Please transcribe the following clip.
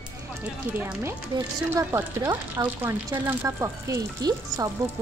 ଏଥିରେ ଆମେ ଭେରସୁଙ୍ଗା ପତ୍ର ଆଉ କଞ୍ଚା ଲଙ୍କା ପକେଇକି ସବୁକୁ।